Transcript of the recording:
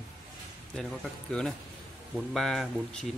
Đây nó có các kích cỡ này, 43, 49.